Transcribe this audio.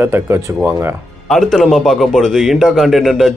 தக்க வச்சுக்குவாங்க. அடுத்து நம்ம பார்க்க போகிறது இன்டர் கான்டினென்டல்.